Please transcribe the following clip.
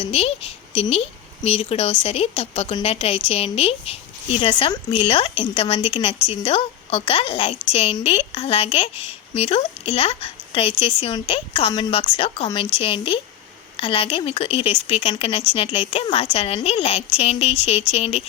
దీన్ని మీరు కూడా ఒకసారి తప్పకుండా ట్రై చేయండి. ఈ రసం మీలో ఎంతమందికి నచ్చిందో ఒక లైక్ చేయండి. అలాగే మీరు ఇలా ట్రై చేసి ఉంటే కామెంట్ బాక్స్లో కామెంట్ చేయండి. అలాగే మీకు ఈ రెసిపీ కనుక నచ్చినట్లయితే మా ఛానల్ని లైక్ చేయండి, షేర్ చేయండి.